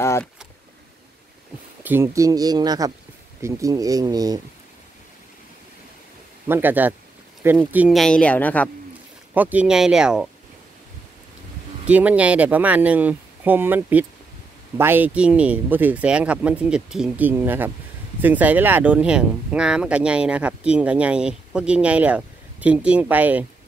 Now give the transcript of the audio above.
ทิ้งกิ่งเองนะครับ ทิ้งกิ่งเองนี่ มันก็จะเป็นกิ่งใหญ่แล้วนะครับ พอกิ่งใหญ่แล้ว กิ่งมันใหญ่ได้ประมาณหนึ่ง ฮ่มมันปิดใบกิ่งนี่บ่ถืกแสงครับ มันถึงจะทิ้งกิ่งนะครับ ซึ่งใช้เวลาโดนแฮง ง่ามันก็ใหญ่นะครับ กิ่งก็ใหญ่ พอกิ่งใหญ่แล้ว ทิ้งกิ่งไป